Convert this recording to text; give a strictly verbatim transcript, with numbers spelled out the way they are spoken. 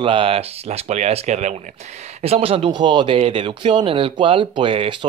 Las, las cualidades que reúne. Estamos ante un juego de deducción en el cual, pues,